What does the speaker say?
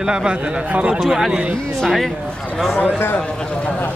لا بهدله فرطوا عليه، صحيح؟